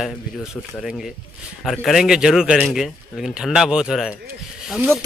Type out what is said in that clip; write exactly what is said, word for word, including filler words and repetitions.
Video shoot करेंगे और करेंगे, जरूर करेंगे, लेकिन ठंडा बहुत हो रहा है। हम लोग।